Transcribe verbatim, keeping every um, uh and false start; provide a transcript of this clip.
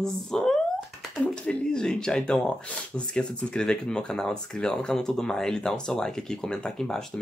Tô muito feliz, gente. Ah, então, ó, não se esqueça de se inscrever aqui no meu canal, de se inscrever lá no canal Tudo Miley, dar o seu like aqui, comentar aqui embaixo também.